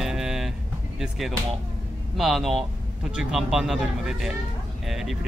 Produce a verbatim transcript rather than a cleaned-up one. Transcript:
えー、ですけれども、まあ、あの途中甲板などにも出て、えー、リフレ